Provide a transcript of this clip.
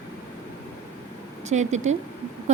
சேர்த்துட்டு.